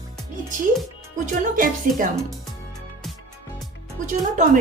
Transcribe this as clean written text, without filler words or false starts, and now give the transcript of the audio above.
নিচ্ছি কুচনো ক্যাপসিকাম, কুচনো টমেটো।